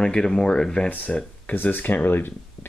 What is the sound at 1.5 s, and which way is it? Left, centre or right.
Speech, left.